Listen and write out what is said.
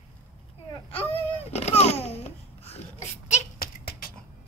Your own home. Stick.